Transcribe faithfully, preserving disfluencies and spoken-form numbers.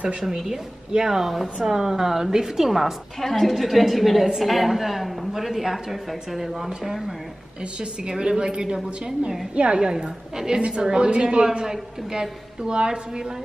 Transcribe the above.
Social media? Yeah, it's a lifting mask. ten to twenty minutes. Yeah. And um, what are the after effects? Are they long term or it's just to get rid of like your double chin or? Yeah, yeah, yeah. And And it's it's a long only for like to get two hours V-line.